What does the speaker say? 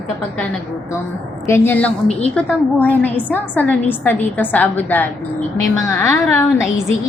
Kapag ka nagutom. Ganyan lang umiikot ang buhay ng isang salonista dito sa Abu Dhabi. May mga araw na easy.